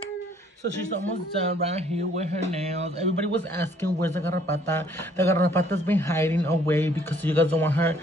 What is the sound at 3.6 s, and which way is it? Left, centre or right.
Speech, centre.